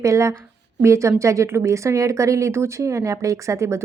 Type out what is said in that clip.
પહેલાં 2 ચમચા જેટલું બેસન એડ કરી લીધું છે અને આપણે એકસાથે બધું.